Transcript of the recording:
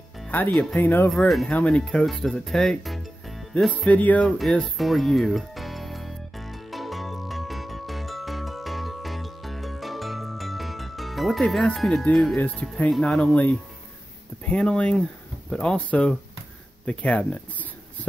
How do you paint over it and how many coats does it take? This video is for you. Now what they've asked me to do is to paint not only the paneling, but also the cabinets.